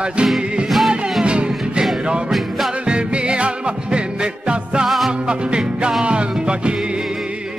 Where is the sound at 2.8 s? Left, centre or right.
Right.